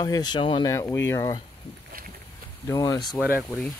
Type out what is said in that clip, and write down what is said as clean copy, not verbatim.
Out here showing that we are doing sweat equity.